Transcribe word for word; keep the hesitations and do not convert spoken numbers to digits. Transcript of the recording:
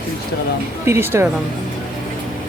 তিরিশ টাকা দাম। তিরিশ টাকা দাম।